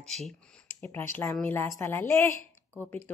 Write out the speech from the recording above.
Ibrush lami lasala le koPitori.